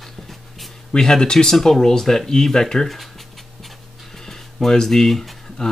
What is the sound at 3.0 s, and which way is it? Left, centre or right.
Pant, centre.